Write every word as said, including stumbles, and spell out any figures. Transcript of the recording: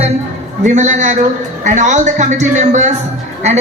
Vimala garu and all the committee members and.